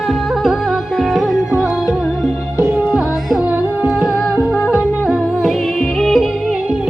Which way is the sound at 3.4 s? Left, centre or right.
Right.